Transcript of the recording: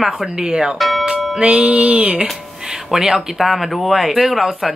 มาคนเดียว นี่ วันนี้เอากีตาร์มาด้วย ซึ่งเราสัญ